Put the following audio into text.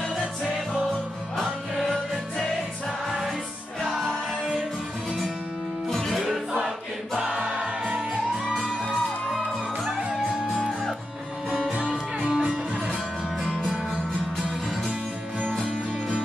The table, under the daytime sky. Good fucking bye.